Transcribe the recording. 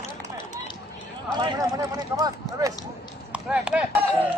Come on, service.